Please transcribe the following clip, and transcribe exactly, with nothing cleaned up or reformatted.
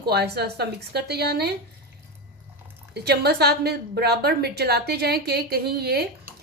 को आहिस्ता आहिस्ता मिक्स करते जाना है, चम्मच साथ में बराबर चलाते जाएं कि कहीं ये।